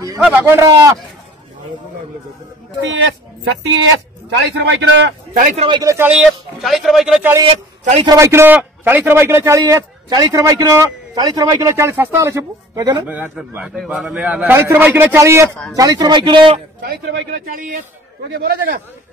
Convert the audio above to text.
भगवानराव 30, 36, 40 रुपये किलो, 40 रुपये किलो, 40, 40 रुपये किलो, 40, 40 रुपये किलो, 40 रुपये किलो, 40, 40 रुपये किलो, 40 रुपये किलो, 40. सस्ता आला शेपू काय झालं? 40 रुपये किलो, 40, 40 रुपये किलो, 40 रुपये किलो, 40. ओके, बोलायचं का?